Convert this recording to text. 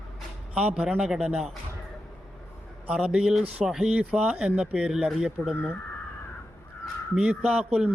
ആ ഭരണഘടന അറബിയിൽ സ്വഹീഫ എന്ന പേരിൽ അറിയപ്പെടുന്നു. മീസാഖുൽ.